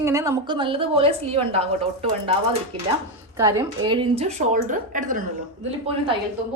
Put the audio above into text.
ഇങ്ങനെ നമുക്ക് നല്ലതുപോലെ സ്ലീവ് ഉണ്ടാകും കേട്ടോ, ഒട്ടും ഉണ്ടാവാതിരിക്കില്ല. കാര്യം 7 ഇഞ്ച് ഷോൾഡർ എടുത്തിട്ടുണ്ടല്ലോ. ഇതിലിപ്പോൾ ഒരു തയ്യൽ തുമ്പ്.